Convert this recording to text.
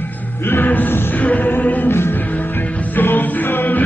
Już tu.